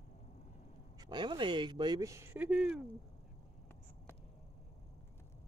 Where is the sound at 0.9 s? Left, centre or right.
Centre.